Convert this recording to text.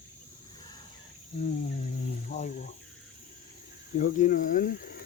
아이고, 여기는.